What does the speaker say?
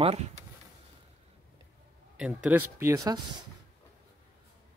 En tres piezas.